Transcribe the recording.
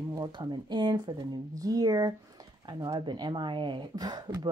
More coming in for the new year. I know I've been MIA, but.